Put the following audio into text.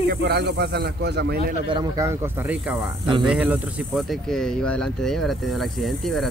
Que por algo pasan las cosas, imagínate lo hubiéramos quedado en Costa Rica, va. Tal vez el otro cipote que iba delante de ella hubiera tenido el accidente y hubiera